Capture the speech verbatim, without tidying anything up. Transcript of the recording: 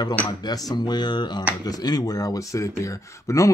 Have it on my desk somewhere, uh, just anywhere I would sit it there. But normally